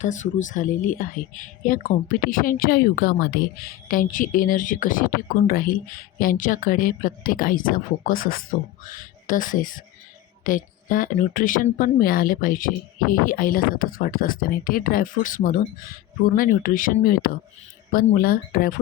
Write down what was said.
सुरू झालेली आहे. या कॉम्पिटिशनच्या युगामध्ये त्यांची एनर्जी कशी टिकून राहील यांच्याकडे प्रत्येक आईचा फोकस असतो. तसेच त्यांना न्यूट्रिशन पण मिळाले पाहिजे हेही आईला सतत वाटत असते आणि ते ड्रायफ्रूट्समधून पूर्ण न्यूट्रिशन मिळतं. पण मुलं ड्रायफ्रूट.